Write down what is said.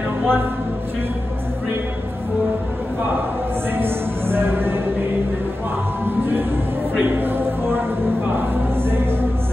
1, 2, 3, 4, 5, 6, 7, 8, and 1, 2, 3, 4, 5, 6.